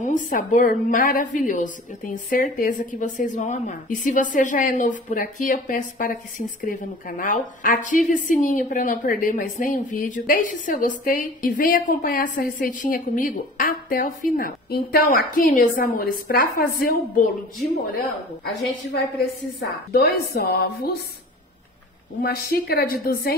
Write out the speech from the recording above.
Um sabor maravilhoso. Eu tenho certeza que vocês vão amar. E se você já é novo por aqui, eu peço para que se inscreva no canal, ative o sininho para não perder mais nenhum vídeo, deixe o seu gostei e venha acompanhar essa receitinha comigo até o final. Então aqui, meus amores, para fazer o bolo de morango, a gente vai precisar 2 ovos, uma xícara de